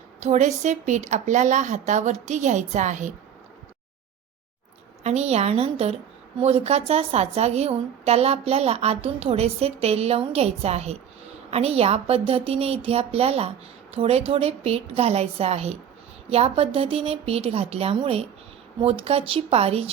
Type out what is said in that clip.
थोडेसे पीठ आपल्याला हातावरती घ्यायचं आहे आणि यानंतर मोदकाचा साचा घेऊन त्याला आपल्याला आतून थोडेसे तेल लावून घ्यायचं आहे आणि या पद्धतीने इथे आपल्याला थोडे थोडे पीठ घालायचं आहे. या पद्धतीने पीठ घातल्यामुळे मोदकाची पारी.